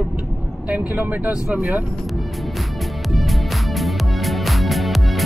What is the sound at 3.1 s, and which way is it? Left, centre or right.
Music, centre.